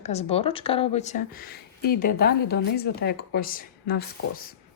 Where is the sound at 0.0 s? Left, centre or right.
Centre.